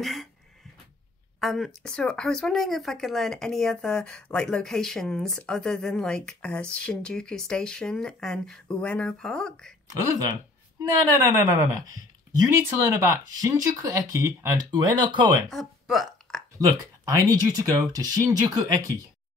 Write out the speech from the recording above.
So I was wondering if I could learn any other like locations other than like Shinjuku Station and Ueno Park. Other than? No. You need to learn about Shinjuku Eki and Ueno Koen. But Look, I need you to go to Shinjuku Eki.